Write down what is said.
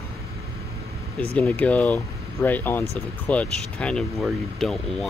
is going to go right onto the clutch, kind of where you don't want.